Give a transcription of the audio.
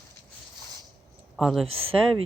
Але все.